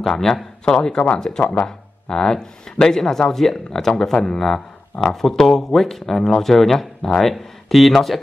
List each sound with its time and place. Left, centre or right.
0.0 s speech: centre